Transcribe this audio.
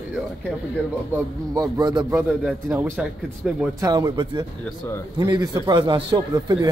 Yo, I can't forget about my brother that, you know, I wish I could spend more time with, but yes, sir. He may be surprised when I show up at the Philly.